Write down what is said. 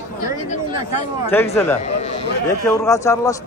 Тегиз эле. Эки ургач аралаш.